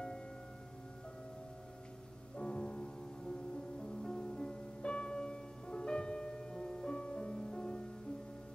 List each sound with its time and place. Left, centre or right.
2.3 s music: left